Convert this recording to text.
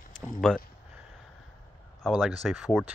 But I would like to say